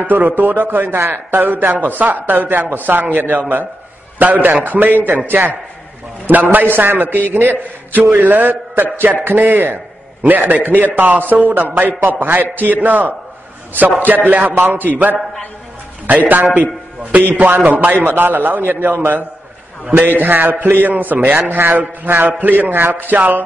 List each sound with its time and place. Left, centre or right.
0.0 s speech: right
17.4 s speech: right
20.2 s mantra: right
20.6 s speech: right
23.1 s speech: right